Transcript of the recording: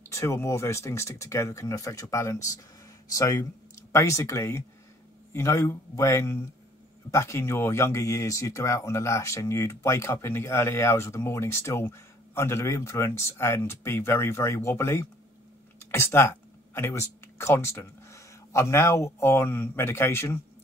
Two or more of those things stick together can affect your balance. So basically, you know, when back in your younger years, you'd go out on the lash and you'd wake up in the early hours of the morning still under the influence and be very, very wobbly. It's that. And it was constant. I'm now on medication.